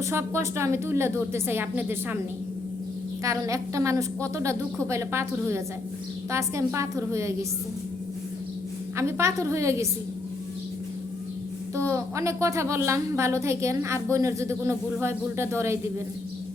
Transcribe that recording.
সব কষ্ট আমি তুলে ধরতে চাই আপনাদের সামনে, কারণ একটা মানুষ কতটা দুঃখ পাইলে পাথর হয়ে যায়। তো আজকে আমি পাথর হয়ে গেছি, আমি পাথর হয়ে গেছি। তো অনেক কথা বললাম, ভালো থাকেন। আর বোনের যদি কোনো ভুল হয় ভুলটা ধরাই দিবেন।